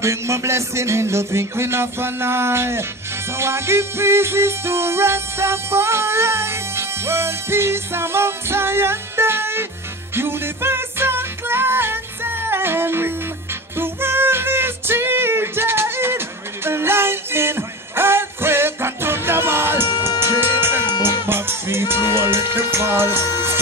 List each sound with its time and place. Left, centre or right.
0.0 s music: right
21.0 s speech: right